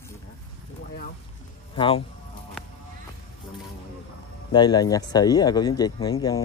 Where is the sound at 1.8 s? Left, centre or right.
Centre.